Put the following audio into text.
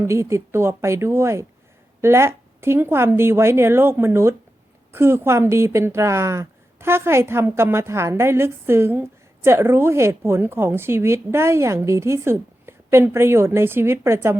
ดีติดตัวไปด้วย และทิ้งความดีไว้ในโลกมนุษย์ คือความดีเป็นตรา ถ้าใครทำกรรมฐานได้ลึกซึ้ง จะรู้เหตุผลของชีวิตได้อย่างดีที่สุด เป็นประโยชน์ในชีวิตประจำ